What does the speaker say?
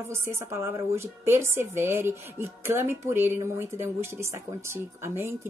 Você essa palavra hoje, persevere e clame por ele no momento da angústia, ele está contigo. Amém? Que